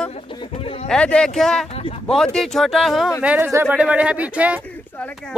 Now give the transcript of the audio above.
ये देखे, बहुत ही छोटा हूँ, मेरे से बड़े बड़े हैं पीछे।